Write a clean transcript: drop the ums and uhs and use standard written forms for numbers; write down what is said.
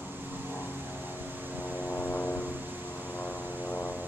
(no speech)